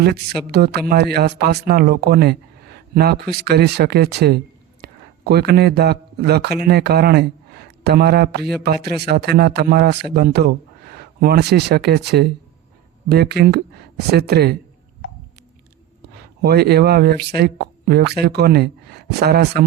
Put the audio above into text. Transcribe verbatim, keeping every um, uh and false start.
શબ્દો તમારી આસપાસના લોકોને નાખુશ કરી શકે છે. કોઈકની દખલને કારણે તમારા પ્રિય પાત્ર સાથેના તમારા સંબંધો વણસી શકે છે. બેંકિંગ ક્ષેત્રે હોય એવા વ્યવસાયિકોને સારા.